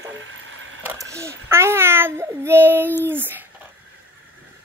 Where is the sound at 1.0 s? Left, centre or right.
Centre.